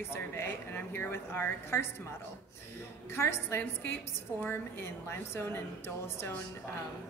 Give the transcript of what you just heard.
Survey, and I'm here with our karst model. Karst landscapes form in limestone and dolostone.